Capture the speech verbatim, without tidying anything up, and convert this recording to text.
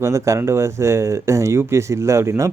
வந்து கரண்ட் வச யூபிஎஸ் இல்லை அப்படின்னா.